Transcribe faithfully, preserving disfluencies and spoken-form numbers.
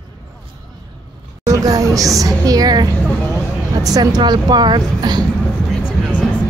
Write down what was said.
Hello guys, here at Central Park.